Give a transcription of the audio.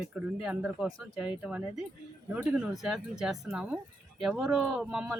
ఇక్కడుండి అందరి కోసం చేయటం అనేది 100% చేస్తున్నాము. ఎవరో మమ్మల్ని.